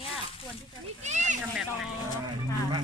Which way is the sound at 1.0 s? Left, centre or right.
Centre.